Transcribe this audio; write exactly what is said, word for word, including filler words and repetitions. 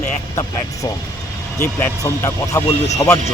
একটা প্ল্যাটফর্ম, যে প্ল্যাটফর্মটা কথা বলবে সবার জন্য।